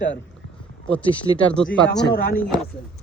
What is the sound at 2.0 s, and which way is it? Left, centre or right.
Speech, left.